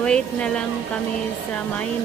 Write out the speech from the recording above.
Wait na lang kami sa may.